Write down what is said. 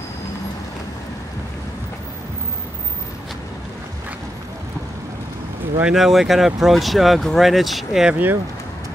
Right now we're going to approach Greenwich Avenue.